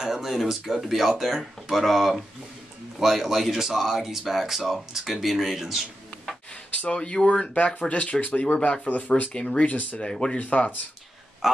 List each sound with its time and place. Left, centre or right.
0.0 s speech: centre
6.5 s speech: left
8.5 s speech: centre
8.8 s speech: left
9.2 s speech: centre
9.7 s speech: left
9.9 s speech: centre
10.4 s speech: left
11.4 s speech: centre